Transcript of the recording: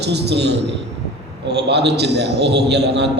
చూస్తున్నాడు. ఓహో బాధ వచ్చిందా, ఓహో ఇలా నాకు.